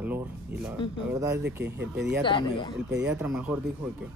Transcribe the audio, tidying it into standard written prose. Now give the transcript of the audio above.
Y la verdad es de que el pediatra mejor dijo que